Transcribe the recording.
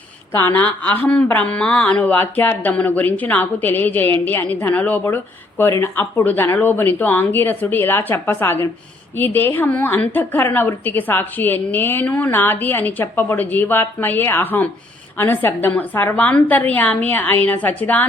కాన అహం బ్రహ్మ అను వాక్యార్థమును గురించి నాకు తెలియజేయండి అని ధనలోభుడు కోరిన. అప్పుడు ధనలోభునితో ఆంగిరసుడు ఇలా చెప్పసాగాను. ఈ దేహము అంతఃకరణ వృత్తికి సాక్షి. నేను నాది అని చెప్పబడు జీవాత్మయే అహం అను శబ్దము. సర్వాంతర్యామి అయిన సచిదానంద.